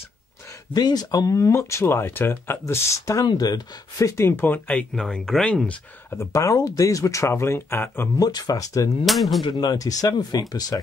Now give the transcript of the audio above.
These are much lighter at the standard 15.89 grains. At the barrel, these were travelling at a much faster 997 feet per second.